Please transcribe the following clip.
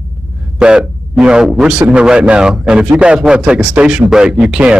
But, you know, we're sitting here right now, and if you guys want to take a station break, you can.